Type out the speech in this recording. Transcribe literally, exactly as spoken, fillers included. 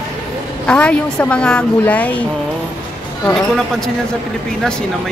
Ah, yung sa mga gulay. Oo. Hindi ko napansin yan sa Pilipinas, eh, na may